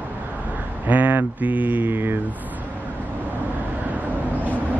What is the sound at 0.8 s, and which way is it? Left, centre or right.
Mantra, right.